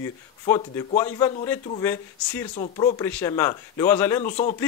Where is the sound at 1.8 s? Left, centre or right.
Centre.